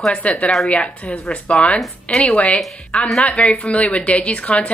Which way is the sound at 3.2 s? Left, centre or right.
Left.